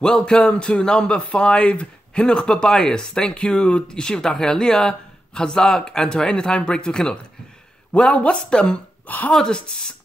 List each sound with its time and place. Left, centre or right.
0.0 s speech: left
8.4 s speech: left
9.0 s a woman's voice: left
9.3 s speech: centre